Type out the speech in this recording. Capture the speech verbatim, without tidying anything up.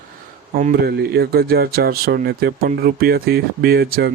અમરેલી એક હજાર ચારસો ને ત્રેપન રૂપિયાથી બે હજાર.